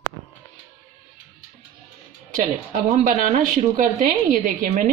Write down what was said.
चले अब हम बनाना शुरू करते हैं। ये देखिए मैंने